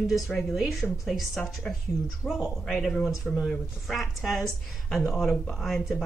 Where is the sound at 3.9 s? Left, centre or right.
Centre.